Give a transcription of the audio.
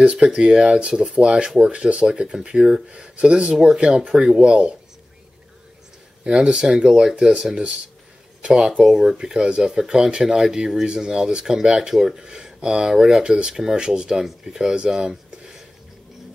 Just pick the ad so the flash works just like a computer. So this is working out pretty well. And I'm just going to go like this and just talk over it because for content ID reasons, I'll just come back to it right after this commercial's done, because